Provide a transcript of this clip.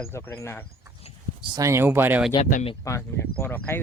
ચોકડના સાંજે ઊભા રહેવા ગયા હતા. મેં 5 મિનિટ પોરો ખાવી.